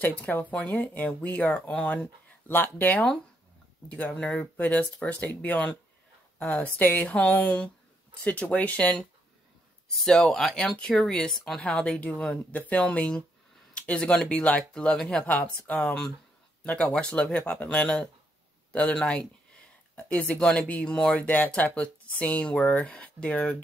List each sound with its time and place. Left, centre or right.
0.0 s speech: left
4.1 s speech: centre
9.8 s speech: centre